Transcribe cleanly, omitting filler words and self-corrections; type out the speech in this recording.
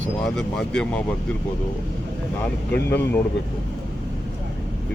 ಮಾಧ್ಯಮ ಬರ್ದಿರ್ಬೋದು, ನಾನು ಕಣ್ಣಲ್ಲಿ ನೋಡಬೇಕು.